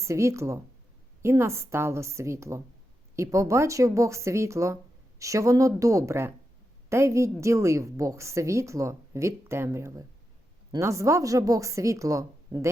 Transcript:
Світло, і настало світло. І побачив Бог світло, що воно добре, та й відділив Бог світло від темряви. Назвав же Бог світло.